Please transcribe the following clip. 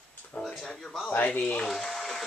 Let's have your vowels. Fighting.